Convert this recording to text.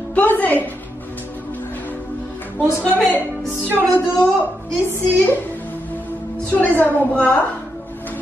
Posez. On se remet sur le dos, ici, sur les avant-bras.